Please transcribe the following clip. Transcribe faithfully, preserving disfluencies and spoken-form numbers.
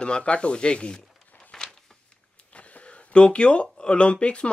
घट हो जाएगी। Tokyo Olympics.